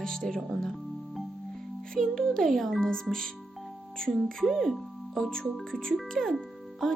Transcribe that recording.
Arkadaşları ona. Findul da yalnızmış. Çünkü o çok küçükken.